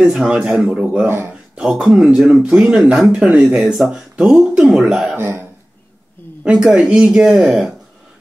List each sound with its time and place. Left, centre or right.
0.0 s speech: centre
1.0 s speech: right
1.5 s speech: centre
5.1 s speech: right
6.5 s speech: centre